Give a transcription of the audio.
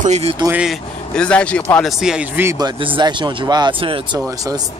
Preview through here. It is actually a part of CHV, but this is actually on Girard territory, so it's